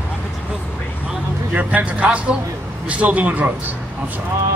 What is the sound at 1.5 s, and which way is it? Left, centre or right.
A man's voice, centre.